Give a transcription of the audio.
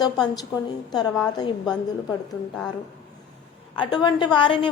పంచుకొని తర్వాత ఇబ్బందులు పడుతుంటారు. అటువంటి వారిని.